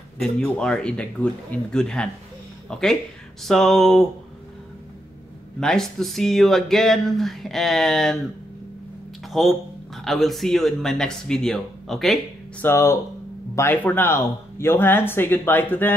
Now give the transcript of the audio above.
Then you are in good hand. Okay, so nice to see you again, and hope I will see you in my next video. Okay, so bye for now. Johan, say goodbye to them.